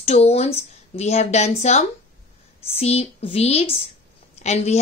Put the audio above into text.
Stones, we have done some seaweeds, and we